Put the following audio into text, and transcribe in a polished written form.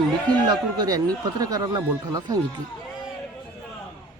निखिल लातूरकर यांनी पत्रकारांना बोलताना सांगितले.